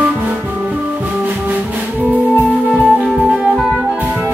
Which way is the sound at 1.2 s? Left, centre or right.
Right.